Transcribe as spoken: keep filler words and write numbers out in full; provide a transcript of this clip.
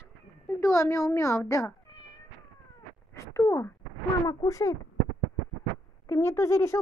Да, мяу-мяу, да. Что? Мама кушает? Ты мне тоже решил?